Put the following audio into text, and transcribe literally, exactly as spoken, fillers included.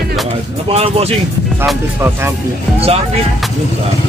Bulacan. Ano pangalan, bossing? Sampit pa, Sampit. Sampit. Yun, Sampit.